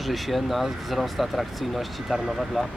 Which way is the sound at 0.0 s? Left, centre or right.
Centre.